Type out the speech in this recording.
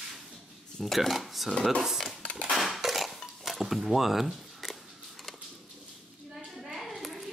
Okay, so let's open one.